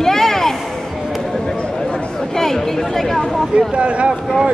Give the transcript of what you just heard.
Yes! Okay, get your leg out of offer. Get that half guard.